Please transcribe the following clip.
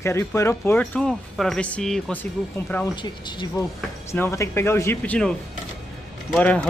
Quero ir pro aeroporto para ver se consigo comprar um ticket de voo. Senão eu vou ter que pegar o Jeep de novo. Bora.